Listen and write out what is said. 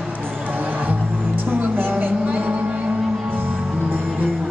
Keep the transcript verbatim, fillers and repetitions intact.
เท่านั้น ไม่ได้